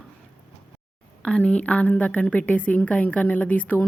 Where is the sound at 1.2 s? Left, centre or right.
Left.